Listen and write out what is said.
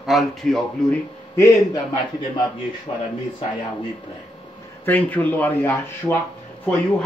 All to your glory. In the mighty name of Yeshua the Messiah we pray. Thank you, Lord Yahshua, for you.